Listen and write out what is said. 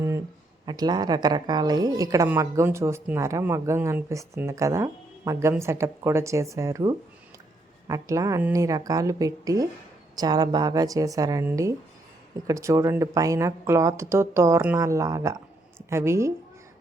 అట్లా రకరకాలవి. ఇక్కడ మగ్గం చూస్తున్నారా? మగ్గం కనిపిస్తుంది కదా, మగ్గం సెటప్ కూడా చేశారు. అట్లా అన్ని రకాలు పెట్టి చాలా బాగా చేశారండి. ఇక్కడ చూడండి, పైన క్లాత్తో తోరణాల్లాగా అవి.